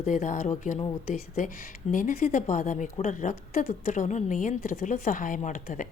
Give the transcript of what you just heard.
ಹೃದಯದ ಆರೋಗ್ಯವನ್ನು ಉತ್ತೇಜಿಸುತ್ತದೆ. ನೆನೆಸಿದ ಬಾದಾಮಿ ಕೂಡ ರಕ್ತದೊತ್ತಡವನ್ನು ನಿಯಂತ್ರಿಸಲು ಸಹಾಯ ಮಾಡುತ್ತದೆ.